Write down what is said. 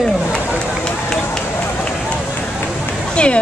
Thank you.